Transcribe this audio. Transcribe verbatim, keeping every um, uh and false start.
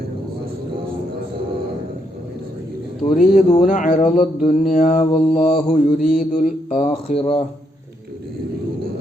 തുരീദൂന അറള ദുനിയാ വല്ലാഹു യുരീദുൽ ആഖിറ.